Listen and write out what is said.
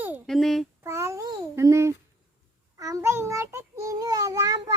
എന്ന്? എന്ന്? അമ്മ ഇങ്ങോട്ടേക്ക് ഇനി വരാൻ.